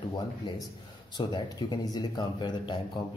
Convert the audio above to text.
One place so that you can easily compare the time complexity.